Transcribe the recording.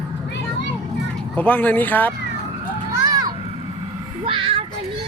ผมว่างทางนี้ครับ ว้าวตัวนี้